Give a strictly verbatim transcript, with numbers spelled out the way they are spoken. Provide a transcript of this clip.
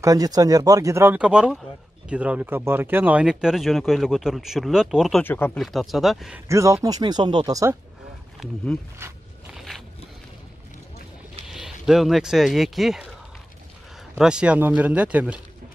Кондиционер бар, гидравлика барбы? Гидравлика бар экен. Айнектери жөнөкөй эле көтөрүлүп түшүрүлөт. Орточо комплектацияда жүз алтымыш миң сомдо атасыз, а? Daewoo Nexia эки, Россия номеринде, темир.